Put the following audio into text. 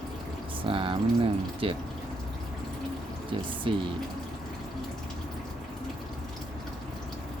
317 74